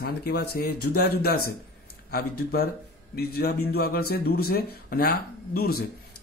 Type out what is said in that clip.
સ્થાન કેવા છે? જુદા જુદા છે. આ વિદ્યુતભાર બીજા બિંદુ આગળ છે, દૂર છે, અને આ દૂર છે.